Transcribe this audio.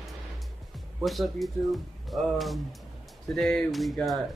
What's up, YouTube? Today we got